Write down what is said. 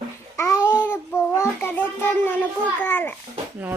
ಆಯ್ತು, ಬವ್ವ ಕರೆತ ನನಗೂ ಕಾಲ. ನೋಡಿ.